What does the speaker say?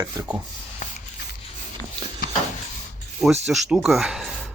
Електрику. Ось ця штука.